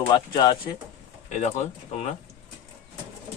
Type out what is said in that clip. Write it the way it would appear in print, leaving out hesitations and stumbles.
বাচ্চা আছে, এই দেখো তোমরা।